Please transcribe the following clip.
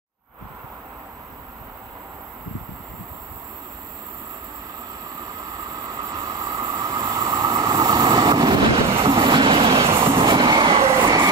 (no speech)